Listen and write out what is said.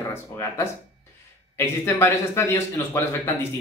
Perras o gatas. Existen varios estadios en los cuales afectan distintos.